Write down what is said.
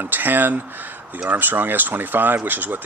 110, the Armstrong S25, which is what